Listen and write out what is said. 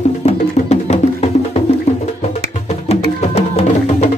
(no speech)